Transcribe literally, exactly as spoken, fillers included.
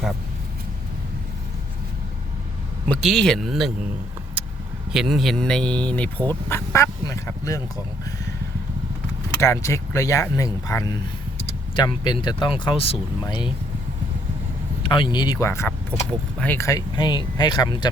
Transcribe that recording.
ครับ เมื่อกี้เห็นหนึ่ง เห็นเห็นในในโพสต์ปั๊บปั๊บนะครับ เรื่องของ การเช็คระยะ หนึ่งพัน จำเป็นจะต้องเข้าศูนย์ไหม เอาอย่างนี้ดีกว่าครับ ผมผมให้ให้ให้ให้คำจำ